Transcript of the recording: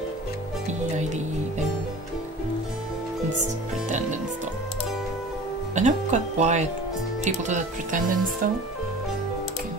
EIDE then pretend install. I never got why people do that pretend install. Okay.